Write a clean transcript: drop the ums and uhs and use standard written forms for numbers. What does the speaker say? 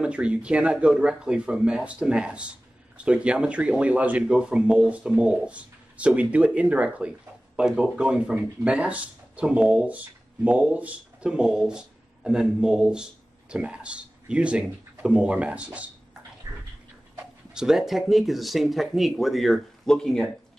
You cannot go directly from mass to mass. Stoichiometry only allows you to go from moles to moles. So we do it indirectly by going from mass to moles, moles to moles, and then moles to mass, using the molar masses. So that technique is the same technique whether you're looking at